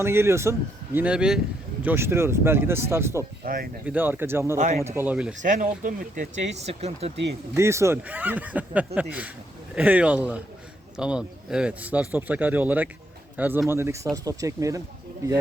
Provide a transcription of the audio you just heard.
Geliyorsun yine bir coşturuyoruz. Belki de start stop. Aynen. Bir de arka camlar otomatik olabilir. Sen olduğun müddetçe hiç sıkıntı değil. Diyorsun. Hiç sıkıntı değil. Eyvallah. Tamam. Evet. Start Stop Sakarya olarak her zaman dedik start stop çekmeyelim.